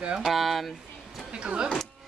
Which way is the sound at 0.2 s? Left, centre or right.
Centre.